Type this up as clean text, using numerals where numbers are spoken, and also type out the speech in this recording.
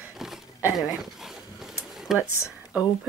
Anyway, let's open.